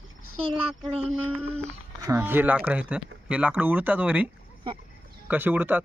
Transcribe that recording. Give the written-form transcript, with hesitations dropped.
हे लाकडे ना. हां, हे लाकडं इथं, हे लाकडं उडतात वरी. कसे उडतात?